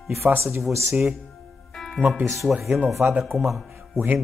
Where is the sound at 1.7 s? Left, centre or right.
Centre.